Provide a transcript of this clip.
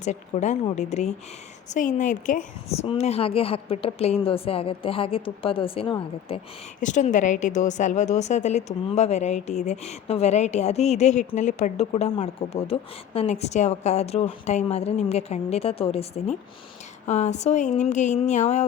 Set ಕೂಡ ನೋಡಿದ್ರಿ. So ಇನ್ನು ಇದಕ್ಕೆ ಸುಮ್ಮನೆ ಹಾಗೆ ಹಾಕಿಬಿಟ್ರೆ ಪ್ಲೇನ್ ದೋಸೆ ಆಗುತ್ತೆ, ಹಾಗೆ ತುಪ್ಪ ದೋಸೆನೂ ಆಗುತ್ತೆ. ಎಷ್ಟೊಂದು ವೆರೈಟಿ ದೋಸೆ ಅಲ್ವಾ? ದೋಸೆದಲ್ಲಿ ತುಂಬ ವೆರೈಟಿ ಇದೆ. ನಾವು ವೆರೈಟಿ ಅದೇ ಇದೇ ಹಿಟ್ಟಿನಲ್ಲಿ ಪಡ್ಡು ಕೂಡ ಮಾಡ್ಕೋಬೋದು. ನಾನು ನೆಕ್ಸ್ಟ್ ಯಾವಾಗಾದರೂ ಟೈಮ್ ಆದರೆ ನಿಮಗೆ ಖಂಡಿತ ತೋರಿಸ್ತೀನಿ. ಸೊ ನಿಮಗೆ ಇನ್ನು ಯಾವ್ಯಾವ.